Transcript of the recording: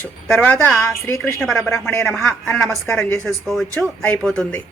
తర్వాత శ్రీకృష్ణ పరబ్రహ్మణే నమః అని నమస్కారం చేసేసుకోవచ్చు, అయిపోతుంది.